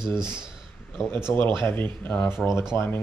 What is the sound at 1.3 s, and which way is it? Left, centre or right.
Speech, left.